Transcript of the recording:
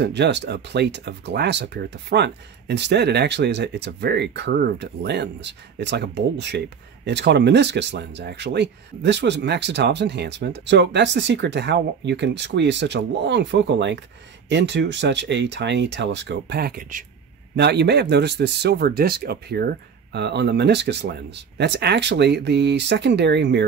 Just a plate of glass up here at the front. Instead, it actually is it's a very curved lens. It's like a bowl shape. It's called a meniscus lens, actually. This was Maksutov's enhancement. So that's the secret to how you can squeeze such a long focal length into such a tiny telescope package. Now, you may have noticed this silver disc up here on the meniscus lens. That's actually the secondary mirror.